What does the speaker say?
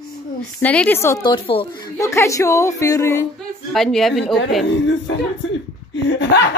Naledi is so thoughtful. Look at your Fury. And you haven't opened.